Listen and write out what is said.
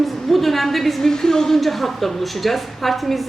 Bu dönemde biz mümkün olduğunca halkla buluşacağız. Partimiz